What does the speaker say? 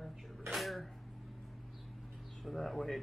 Over there, so that way it